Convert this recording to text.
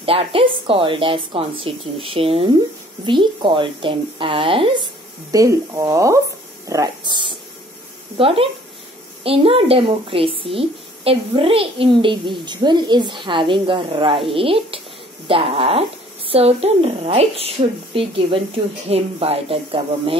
That is called as constitution. We call them as Bill of Rights. Got it? In a democracy, every individual is having a right that certain rights should be given to him by the government.